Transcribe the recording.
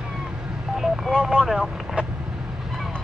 Four more now.